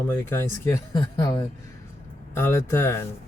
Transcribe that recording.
Amerykańskie, ale ten.